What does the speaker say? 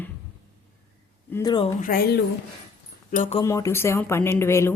ఇందులో రైళ్ళు లోకోమోటివ్స్ ఏమో 12,000.